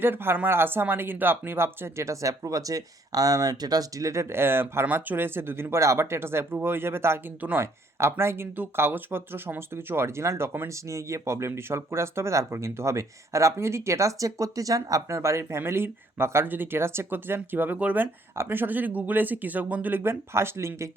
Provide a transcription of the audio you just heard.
Farmer আসা মানে কিন্তু আপনি ভাবছেন স্ট্যাটাস অ্যাপ্রুভ আছে, status deleted farmer চলে এসেছে, দুদিন পরে আবার স্ট্যাটাস অ্যাপ্রুভ হয়ে যাবে, তা কিন্তু নয়। আপনাকে কিন্তু কাগজপত্র সমস্ত কিছু অরিজিনাল ডকুমেন্টস নিয়ে গিয়ে প্রবলেমটি সলভ করে আসতে হবে, তারপর কিন্তু হবে। আর আপনি যদি স্ট্যাটাস চেক করতে চান, আপনার বাড়ির ফ্যামিলির বা কারোর যদি স্ট্যাটাস চেক করতে চান, কীভাবে করবেন? আপনি সরাসরি গুগলে এসে কৃষক বন্ধু লিখবেন, ফার্স্ট লিঙ্কে।